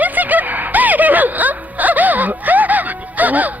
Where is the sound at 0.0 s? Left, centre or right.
Right.